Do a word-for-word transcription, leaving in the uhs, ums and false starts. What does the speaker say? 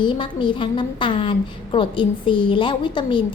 มักมีทั้งน้ำตาล กรดอินทรีย์ และวิตามิน